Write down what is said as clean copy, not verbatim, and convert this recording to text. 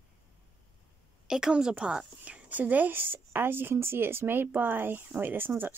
It comes apart. So this, as you can see, it's made by, oh wait, this one's upside.